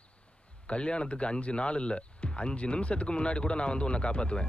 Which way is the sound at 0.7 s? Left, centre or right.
Left.